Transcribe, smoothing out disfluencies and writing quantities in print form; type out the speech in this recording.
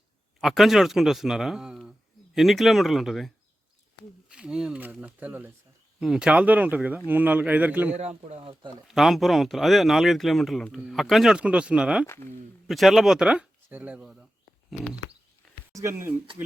అక్కడి నుంచి నడుచుకుంటూ వస్తున్నారా? ఎన్ని కిలోమీటర్లు ఉంటుంది? ఏం మరి నాకు తెలియలేదు సార్. చాలా దూరం ఉంటుంది కదా, 3, 4, 5, 6 కిలోమీటర్లు. రాంపురం అవతలే. రాంపురం అవుతారు, అదే 4-5 కిలోమీటర్లు ఉంటుంది. అక్కడి నుంచి నడుచుకుంటూ వస్తున్నారా? ఇప్పుడు చెర్ల పోతారా? సర్లే పోదాం.